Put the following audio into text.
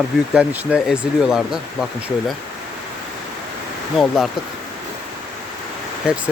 Büyüklerin içinde eziliyorlardı. Bakın şöyle. Ne oldu artık? Hepsi.